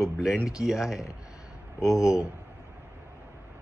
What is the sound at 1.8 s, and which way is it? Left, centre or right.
Speech, left.